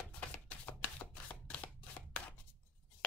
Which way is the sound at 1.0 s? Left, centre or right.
Left.